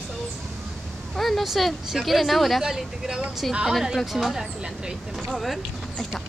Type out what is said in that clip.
Ah, no sé, si quieren ahora. Dale, te grabamos. Sí, en el próximo. Ahora que la entrevistemos. A ver. Ahí está.